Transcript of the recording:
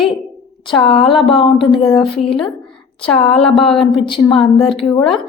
చాలా బాగుంటుంది కదా ఫీల్, చాలా బాగా అనిపించింది మా అందరికీ కూడా.